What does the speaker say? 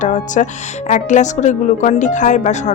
হচ্ছে এক গ্লাস করে গ্লুকন-ডি খায় বা।